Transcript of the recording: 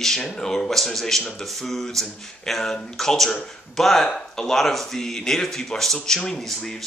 Or westernization of the foods and culture, but a lot of the native people are still chewing these leaves.